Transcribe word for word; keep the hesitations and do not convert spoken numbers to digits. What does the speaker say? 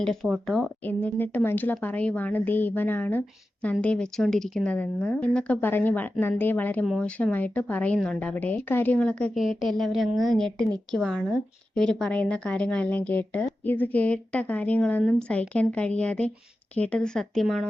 Photo. എന്നിട്ട് മഞ്ജുള പറയുവാണ്, ദേ ഇവനാണ് നന്ദയെ വെച്ചുകൊണ്ടിരിക്കുന്നതെന്ന് എന്നൊക്കെ പറഞ്ഞ് നന്ദയെ വളരെ മോശമായിട്ട് പറയുന്നുണ്ട് അവിടെ. ഈ കാര്യങ്ങളൊക്കെ കേട്ട് എല്ലാവരും അങ്ങ് ഞെട്ടി നിൽക്കുവാണ് ഇവർ പറയുന്ന കാര്യങ്ങളെല്ലാം കേട്ട്. ഇത് കേട്ട കാര്യങ്ങളൊന്നും സഹിക്കാൻ കഴിയാതെ കേട്ടത് സത്യമാണോ?